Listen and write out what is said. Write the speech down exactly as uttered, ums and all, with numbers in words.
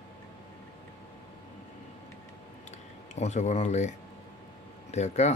Vamos a ponerle de acá.